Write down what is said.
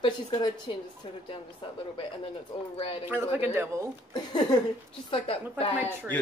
But she's got her chin just tilted down just that little bit, and then it's all red. And I look like a devil. Just like that. Look like my tree.